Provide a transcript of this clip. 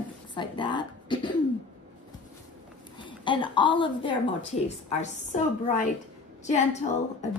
It's like that. And all of their motifs are so bright, gentle,